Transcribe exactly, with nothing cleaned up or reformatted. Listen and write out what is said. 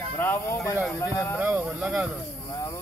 Μπράβο, Πειράζει, φίλε, μπράβο, πολλά καλός.